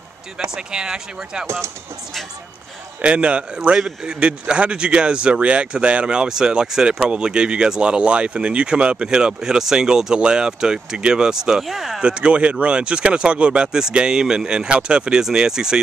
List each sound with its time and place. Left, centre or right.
0.6 s a man's voice: centre
3.0 s a man's voice: centre
12.0 s a man's voice: centre